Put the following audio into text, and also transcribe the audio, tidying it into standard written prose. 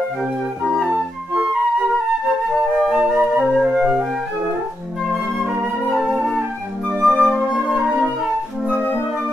(no speech)